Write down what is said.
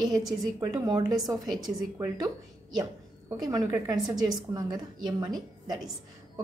Ah is equal to modulus of H is equal to M. Okay, మనం ఇక్కడ consider చేసుకున్నాం కదా ఎం అని, that is.